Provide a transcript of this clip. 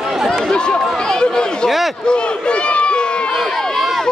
Nie!